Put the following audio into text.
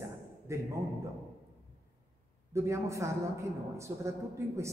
Del mondo. Dobbiamo farlo anche noi, soprattutto in questi